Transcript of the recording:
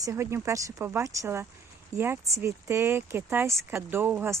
Сьогодні вперше побачила, як цвіте китайська довга.